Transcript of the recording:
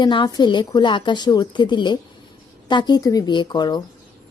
না ফেলে খোলা আকাশে উড়তে দিলে তাকেই তুমি বিয়ে করো।